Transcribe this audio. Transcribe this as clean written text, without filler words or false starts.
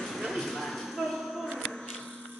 Really fun.